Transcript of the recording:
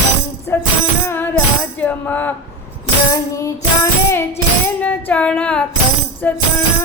કંસ તણા રાજમાં. નહીં ચાલે ચેન ચાળા કંસ તણા.